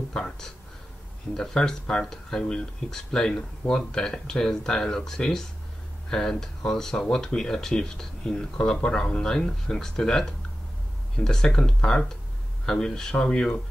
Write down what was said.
Parts. In the first part, I will explain what the JSDialogs is and also what we achieved in Collabora Online thanks to that. In the second part, I will show you